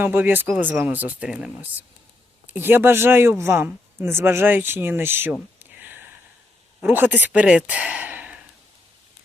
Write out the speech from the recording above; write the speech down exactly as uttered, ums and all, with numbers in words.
Обов'язково з вами зустрінемось. Я бажаю вам, незважаючи ні на що, рухатись вперед.